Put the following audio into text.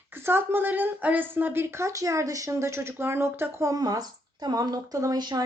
Kısaltmaların arasına birkaç yer dışında çocuklar nokta konmaz. Tamam, noktalama işareti.